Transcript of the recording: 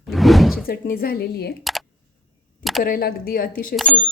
कोबीची चटणी झालेली आहे. ती करायला अगदी अतिशय सोपी.